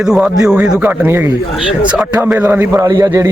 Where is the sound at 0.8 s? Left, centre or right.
Right.